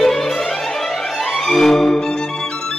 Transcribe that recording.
(no speech)